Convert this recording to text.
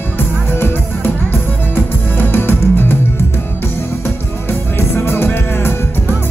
Vem samba no pé.